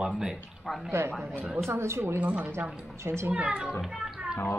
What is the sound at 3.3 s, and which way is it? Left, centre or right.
Speech, right.